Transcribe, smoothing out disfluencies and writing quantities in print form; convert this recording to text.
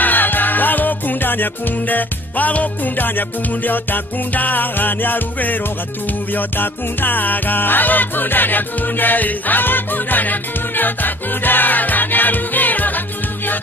Wagũkunda nĩakunde, wagũkunda nĩakunde, ũtakundaga nĩarugĩrwo gatumbĩ ũtakundaga. Wagũkunda nĩakunde, wagũkunda nĩakunde, ũtakundaga nĩarugĩrwo gatumbĩ.